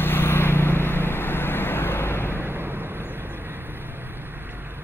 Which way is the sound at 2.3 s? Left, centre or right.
Right.